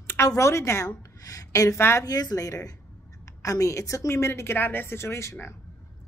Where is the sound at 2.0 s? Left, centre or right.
Left.